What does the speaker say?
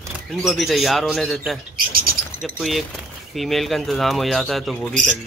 इनको अभी तैयार होने देते हैं, जब कोई एक फ़ीमेल का इंतज़ाम हो जाता है तो वो भी कर।